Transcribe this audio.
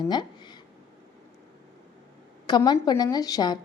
Comment பண்ணுங்கள், share.